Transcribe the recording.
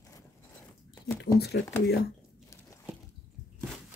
Mit unserer Thuja.